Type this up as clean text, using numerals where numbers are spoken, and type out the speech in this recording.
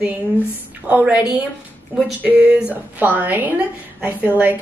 Things already, which is fine. I feel like